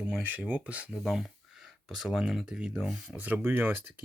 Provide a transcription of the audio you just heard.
Думаю, ще й в опис додам посилання на те відео. Зробив я ось такий.